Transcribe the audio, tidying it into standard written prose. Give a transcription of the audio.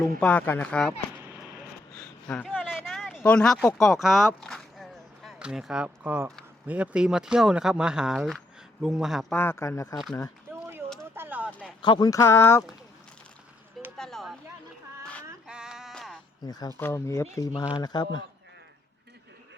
ลุงป้ากันนะครับ ชื่ออะไรนะนี่ ต้นฮักกกอกครับ เออใช่ นี่ครับ ก็มี FC มาเที่ยวนะครับ มาหาลุงมาหาป้ากันนะครับนะ ดูอยู่ดูตลอดแหละ ขอบคุณครับ ดูตลอดค่ะ นี่ครับก็มี FC มานะครับนะ